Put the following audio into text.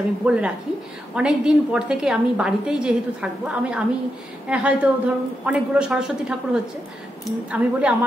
আমি বলে রাখি, অনেক দিন পর থেকে আমি বাড়িতেই যেহেতু থাকবো, আমি হয়তো ধরুন অনেকগুলো সরস্বতী ঠাকুর হচ্ছে, আমি বলি আমার।